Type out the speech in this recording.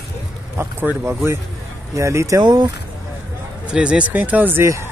A cor do bagulho. E ali tem o 350Z.